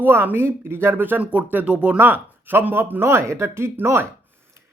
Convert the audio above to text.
আমি রিজার্ভেশন করতে দেবো না, সম্ভব নয়, এটা ঠিক নয়।